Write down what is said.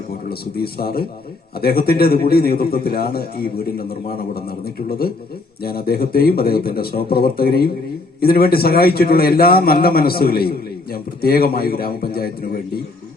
പോയിട്ടുള്ള സുധീഷ് സാറ്, അദ്ദേഹത്തിന്റെ കൂടി നേതൃത്വത്തിലാണ് ഈ വീടിന്റെ നിർമ്മാണം ഇവിടെ നടന്നിട്ടുള്ളത്. ഞാൻ അദ്ദേഹത്തെയും അദ്ദേഹത്തിന്റെ സഹപ്രവർത്തകരെയും ഇതിനുവേണ്ടി സഹായിച്ചിട്ടുള്ള എല്ലാ നല്ല മനസ്സുകളെയും ഞാൻ പ്രത്യേകമായി ഗ്രാമപഞ്ചായത്തിനു വേണ്ടി